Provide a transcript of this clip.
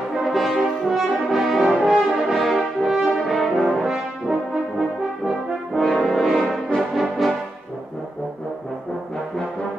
(no speech)